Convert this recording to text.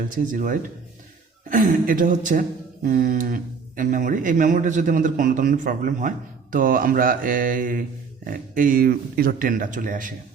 LC08। এটা হচ্ছে মেমোরি। এই মেমোরিটা যদি আমাদের কোনো ধরনের প্রবলেম হয়, তো আমরা এই ইরোর 10টা চলে আসে।